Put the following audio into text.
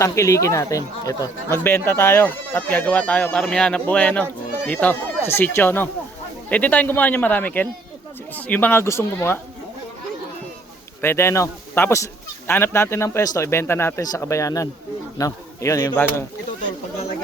Tangkilikin natin. Ito. Magbenta tayo at gagawa tayo para may hanap buhay, no? Dito, sa sityo, no? Pwede tayong gumawa niya marami, Ken? Yung mga gustong gumawa. Pwede, no? Tapos, hanap natin ng pwesto, ibenta natin sa kabayanan. No? Ayun, yung bago. Ito tol, paglalagyan.